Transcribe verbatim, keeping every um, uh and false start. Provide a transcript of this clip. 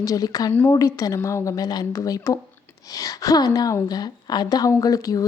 சொல்லி கண்மூடித்தனமாக அவங்க மேலே அன்பு வைப்போம். ஆனால் அவங்க அது அவங்களுக்கு யூஸ்.